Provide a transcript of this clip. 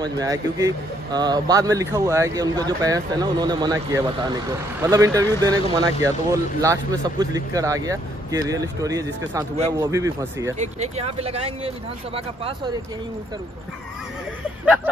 समझ में आया, क्योंकि बाद में लिखा हुआ है कि उनके जो पेरेंट्स थे ना, उन्होंने मना किया बताने को, मतलब इंटरव्यू देने को मना किया, तो वो लास्ट में सब कुछ लिख कर आ गया कि रियल स्टोरी है, जिसके साथ हुआ है वो अभी भी फंसी है। एक यहाँ पे लगाएंगे विधानसभा का पास और एक यहीं ऊपर ऊपर।